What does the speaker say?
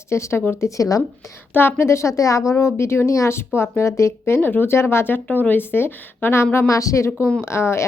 চেষ্টা করতেছিলাম। তো আপনাদের সাথে আবারও ভিডিও নিয়ে আসবো, আপনারা দেখবেন। রোজার বাজারটাও রয়েছে, কারণ আমরা মাসে এরকম।